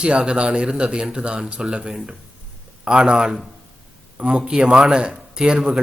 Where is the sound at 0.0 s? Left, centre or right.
Centre.